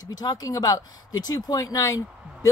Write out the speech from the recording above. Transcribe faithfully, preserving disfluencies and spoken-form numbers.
To be talking about the two point nine billion.